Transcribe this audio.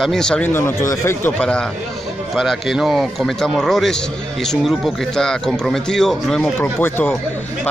También sabiendo nuestros defectos para que no cometamos errores, y es un grupo que está comprometido. Nos hemos propuesto.